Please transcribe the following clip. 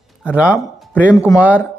Ram Prem Kumar.